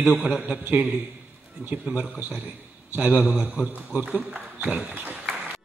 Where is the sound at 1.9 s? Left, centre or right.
Right.